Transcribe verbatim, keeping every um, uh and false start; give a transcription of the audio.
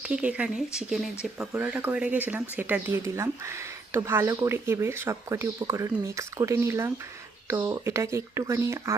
ঠিক এখানে চিকেনের যে পকোড়াটা করে রেখেছিলাম সেটা দিয়ে দিলাম। তো ভালো করে এবার সবকটি উপকরণ মিক্স করে নিলাম। তো এটাকে একটুখানি।